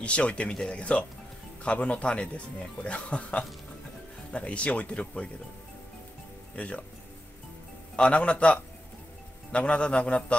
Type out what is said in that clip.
石置いてみたいだけど、株の種ですね、これは。なんか石置いてるっぽいけど。よいしょ。あ、なくなった。なくなった、なくなった。